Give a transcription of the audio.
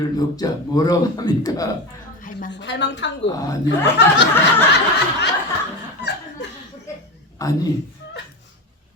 넉자 뭐라고 합니까? 할망 탕고. 아니요. 아니.